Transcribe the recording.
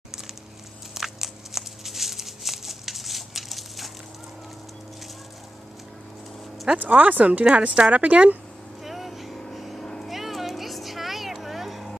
That's awesome. Do you know how to start up again? No, I'm just tired, Mom.